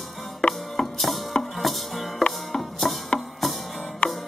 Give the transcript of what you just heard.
(no speech)